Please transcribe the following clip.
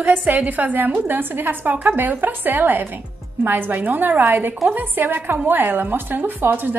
Receio de fazer a mudança de raspar o cabelo para ser Eleven. Mas Winona Ryder convenceu e acalmou ela, mostrando fotos da